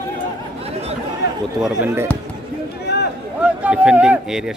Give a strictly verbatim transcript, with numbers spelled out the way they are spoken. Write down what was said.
കൂത്തുപറമ്പിന്റെ defending area.